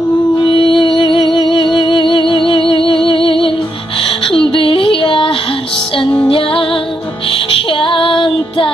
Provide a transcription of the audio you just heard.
Biar senyap yang.